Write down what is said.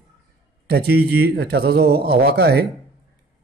त्याचा जो आवाका आहे.